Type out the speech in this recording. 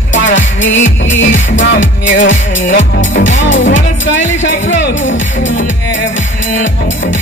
What I need from you, no. Wow, what a stylish approach. Never know.